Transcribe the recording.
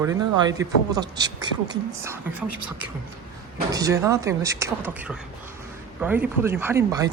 거리는 ID4보다 10km 긴 434km입니다. 디자인 하나 때문에 10km가 더 길어요. ID4도 지금 할인 많이.